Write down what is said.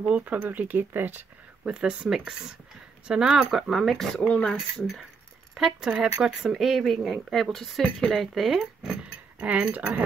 We'll probably get that with this mix. So now I've got my mix all nice and packed. I have got some air being able to circulate there, and I have